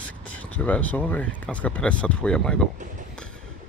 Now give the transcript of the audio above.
Tyvärr så har vi ganska pressat schema idag.